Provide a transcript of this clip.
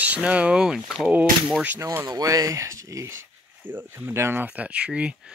Snow and cold, more snow on the way. Jeez, feel it coming down off that tree.